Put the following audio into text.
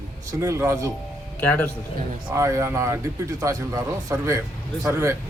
Sunil Raju. Cadres. ఆయన deputy tahsildar, survey.